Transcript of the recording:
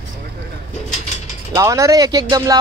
लावा ना रे, एक एक दम लावा.